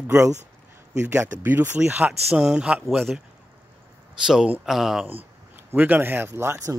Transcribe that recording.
Growth. We've got the beautifully hot sun, hot weather. So we're going to have lots and